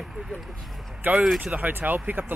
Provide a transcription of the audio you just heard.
Go to the hotel, pick up the